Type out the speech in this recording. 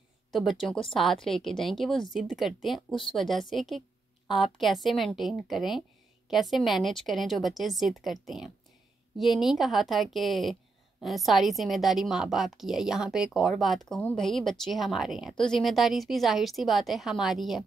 तो बच्चों को साथ लेके जाएं कि वो ज़िद करते हैं, उस वजह से कि आप कैसे मेंटेन करें, कैसे मैनेज करें जो बच्चे ज़िद करते हैं। ये नहीं कहा था कि सारी ज़िम्मेदारी माँ बाप की है। यहाँ पे एक और बात कहूँ, भाई बच्चे हमारे हैं तो ज़िम्मेदारी भी ज़ाहिर सी बात है हमारी है।